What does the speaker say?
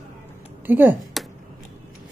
ठीक है।